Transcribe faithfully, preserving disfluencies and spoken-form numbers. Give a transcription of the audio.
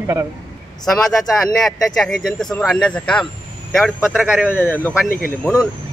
करावे. समाजाचा अन्याय अत्याचार हे जनतेसमोर आणण्याचं काम त्यावेळी पत्रकार लोकांनी केले. म्हणून.